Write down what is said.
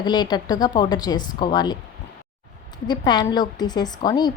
తగిలేటట్టుగా powder చేసుకోవాలి. ఇది ప్యాన్లోకి తీసేసుకొని.